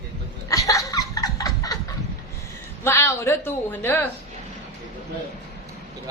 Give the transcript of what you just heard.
มาเอาเด้อตู้หันเด้อ กิน